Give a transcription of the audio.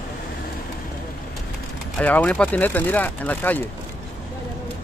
Allá va un patinete, mira, en la calle.